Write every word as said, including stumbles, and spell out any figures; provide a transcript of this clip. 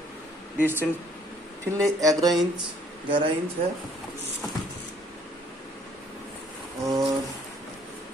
Distance फिर ग्यारह inch ग्यारह इंच है। और।